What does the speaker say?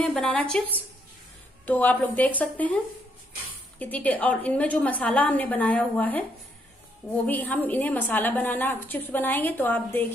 Banana chips, तो आप लोग देख सकते हैं कितनी और इनमें जो मसाला हमने बनाया हुआ है वो भी हम इन्हें मसाला बनाना चिप्स बनाएंगे। तो आप देखिए।